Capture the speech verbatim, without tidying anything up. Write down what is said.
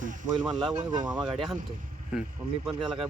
मोहिल म्हणला वैभव मामा गाडी हाणतोय. हम्म. मग मी पण त्याला काय.